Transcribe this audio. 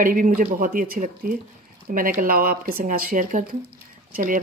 कढ़ी भी मुझे बहुत ही अच्छी लगती है, तो मैंने कहा लाओ आपके संग आज शेयर कर दूँ। चलिए।